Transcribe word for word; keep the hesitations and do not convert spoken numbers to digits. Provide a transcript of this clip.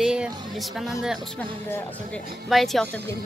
Det blir spännande och spännande. Alltså det, varje teater blir.